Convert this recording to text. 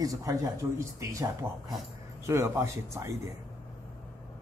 一直宽下来就一直跌下来不好看，所以我把它写窄一点。